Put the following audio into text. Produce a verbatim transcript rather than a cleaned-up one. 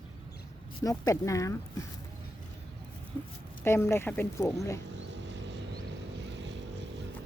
นกเป็ดน้ำ เต็มเลยค่ะเป็นฝูงเลย